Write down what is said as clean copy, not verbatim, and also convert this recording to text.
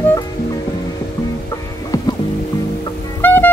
(no speech)